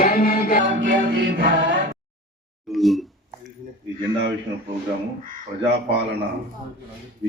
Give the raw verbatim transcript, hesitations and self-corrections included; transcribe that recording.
ఈరోజు ఈ జెండా ఆవిష్కరణ ప్రోగ్రాము ప్రజాపాలన.